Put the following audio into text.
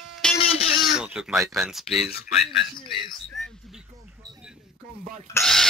Don't look my pants, please.